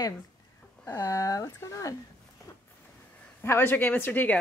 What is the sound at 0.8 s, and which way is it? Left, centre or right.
Speech, left.